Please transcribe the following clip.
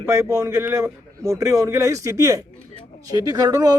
Pipe वाहून गेलेले, मोटरी वाहून गेल्या, ही स्थिती आहे. शेती खरडून वाहून.